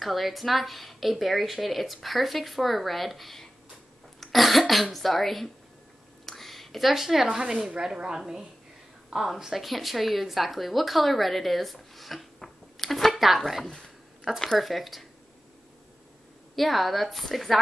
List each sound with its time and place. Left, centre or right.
0.0 s a woman's voice: centre
6.2 s a sound: centre
7.2 s speech: centre
9.1 s a woman's voice: centre
14.6 s a woman's voice: centre
16.5 s a woman's voice: centre